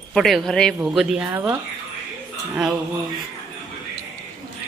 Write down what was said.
ଏପଟେ ଘରେ ଭୋଗ ଦିଆହବ ଆଉ।